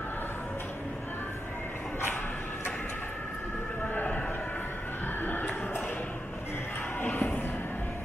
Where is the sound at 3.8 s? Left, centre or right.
Left.